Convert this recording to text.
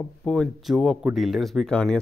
अब जो आपको डीलर्स भी कहानियाँ।